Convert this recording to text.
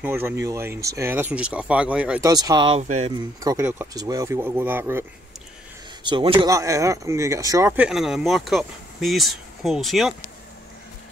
You can always run new lines. This one's just got a fag lighter. It does have crocodile clips as well if you want to go that route. So once you've got that out, I'm going to get a Sharpie and I'm going to mark up these holes here.